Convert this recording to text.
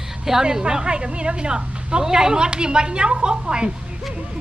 แถวนี้ ฝั่งไทยก็มีนะพี่น้องตกใจหมด ยิ้มว่าอีหยังมาโคบข่อย.